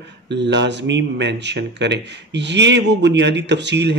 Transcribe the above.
लाजमी मेंशन करें। ये वो बुनियादी तफसील है।